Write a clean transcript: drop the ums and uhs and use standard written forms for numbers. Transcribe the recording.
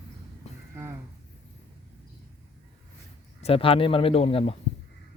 ข้าว สายพานนี้มันไม่โดนกันบ่?